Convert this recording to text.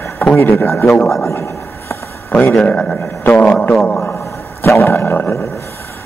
ဘုန်းကြီးတွေကပြောပါသေးတယ်။ဘုန်းကြီးတွေကတော်တော်မှာကြောင်းထိုင်တော့လေ။